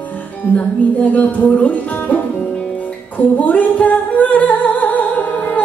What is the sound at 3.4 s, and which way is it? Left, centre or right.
Music, left.